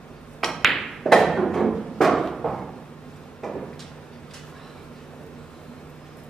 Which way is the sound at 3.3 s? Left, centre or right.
Centre.